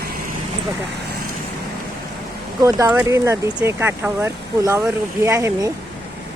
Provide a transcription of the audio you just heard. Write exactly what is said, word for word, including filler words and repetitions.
हे बघा, गोदावरी नदीचे काठावर पुलावर उभी आहे मी.